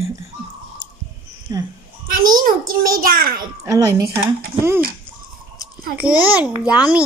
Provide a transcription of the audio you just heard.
อ่ะ อันนี้หนูกินไม่ได้ อร่อยไหมคะ Good, yummy.